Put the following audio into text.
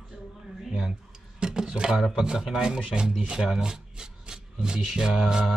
Yan. So para pagka kinain mo siya, hindi siya ano, hindi siya.